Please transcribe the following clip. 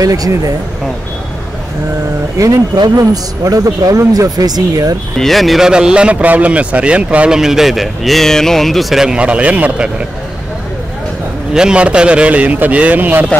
Election ಇದೆ, ಏನೇನು problems, what are the problems you are facing here? ಏನು ಇರೋದೆಲ್ಲನೂ ಪ್ರಾಬ್ಲಮ್ಮೇ sir. ಏನು ಪ್ರಾಬ್ಲಮ್ ಇಲ್ಲದೆ ಇದೆ, ಏನು ಒಂದು ಸರಿಯಾಗಿ ಮಾಡಲ್ಲ. ಏನು ಮಾಡ್ತಾ ಇದ್ದಾರೆ, ಏನು ಮಾಡ್ತಾ ಇದ್ದಾರೆ ಹೇಳಿ? ಇಂಥದ್ದು ಏನು ಮಾಡ್ತಾ.